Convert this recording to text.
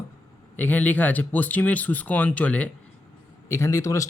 এখানে লেখা আছে পশ্চিমের শুষ্ক অঞ্চলে, এখান থেকে তোমরা।